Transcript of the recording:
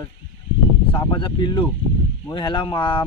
सापाचा पिल्लू म्हणून ह्याला.